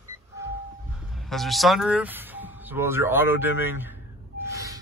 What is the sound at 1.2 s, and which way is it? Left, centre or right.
Speech, centre.